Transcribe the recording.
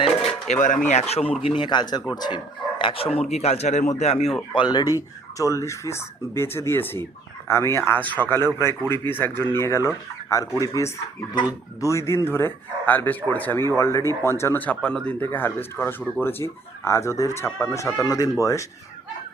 এবার আমি 100 মুরগি নিয়ে কালচার করছি। 100 মুরগি কালচারের মধ্যে আমি অলরেডি 40 পিস বেচে দিয়েছি। আমি আজ সকালেও প্রায় 20 পিস একজন নিয়ে গেল, আর 20 পিস 2 দিন ধরে হারভেস্ট করেছি। আমি অলরেডি 55-56 দিন থেকে হারভেস্ট করা শুরু করেছি। আজ ওদের 56-57 দিন বয়স।